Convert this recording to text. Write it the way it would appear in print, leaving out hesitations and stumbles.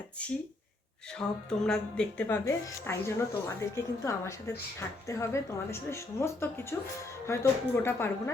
যাচ্ছি, সব তোমরা দেখতে পাবে, তাই জন্য তোমাদেরকে কিন্তু আমার সাথে থাকতে হবে। তোমাদের সাথে সমস্ত কিছু হয়তো পুরোটা পারবো না।